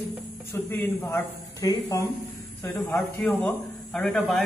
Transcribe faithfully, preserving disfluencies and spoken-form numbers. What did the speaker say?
Should be in verb three form. So এইটো verb three হ'ব। আৰু এটা বাই।